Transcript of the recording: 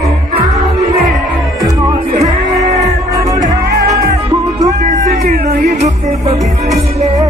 मौज है होठों कैसे जीना ये रुके कभी।